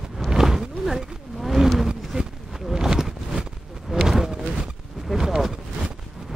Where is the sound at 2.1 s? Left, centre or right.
Right.